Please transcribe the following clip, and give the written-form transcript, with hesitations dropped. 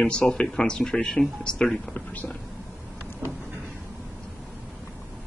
Sulfate concentration is 35%.